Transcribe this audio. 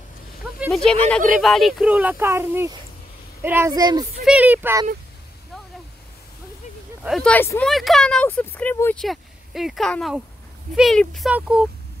Będziemy nagrywali Króla Karnych razem z Filipem. To jest mój kanał, subskrybujcie kanał Filip Sokół.